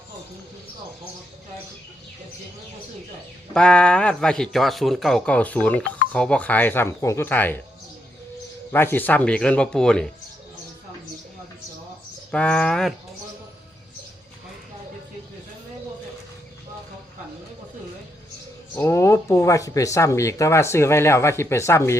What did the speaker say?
9009 เขาก็จ่าย 70 เลยบ่ซื้อจ้อย ปาด ว่าสิเจาะ 0990 เขาบ่ขายซ้ำโค้งสุดท้าย ว่าสิซ้ำอีกแม่นบ่ปู่นี่ เอาไปซ้ำอีก ว่าสิเจาะ ปาด เขาบ่ เขาจ่าย 70 ไปซั่นเลยบ่ซื้อ ว่าเขากันเลยบ่ซื้อเลย โอ้ ปู่ว่าสิไปซ้ำอีก แต่ว่าซื้อไว้แล้วว่าสิไปซ้ำอี